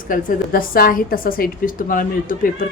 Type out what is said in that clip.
करायचा. जसा आहे तसा साईड पीस तुम्हाला मिळतो. पेपर.